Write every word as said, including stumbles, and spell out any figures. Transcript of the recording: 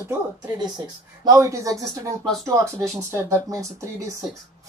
To three d six. Now it is existed in plus two oxidation state, that means three d six.